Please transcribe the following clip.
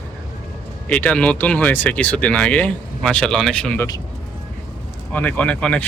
এটা নতুন হয়েছে কিছুদিন আগে, মাশাআল্লাহ অনেক সুন্দর, অনেক অনেক অনেক।